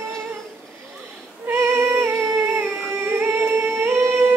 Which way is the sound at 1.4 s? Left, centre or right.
Right.